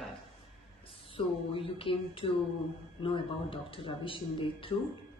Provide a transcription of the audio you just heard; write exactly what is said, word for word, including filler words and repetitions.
So you came to know about Doctor Ravi Shinde through?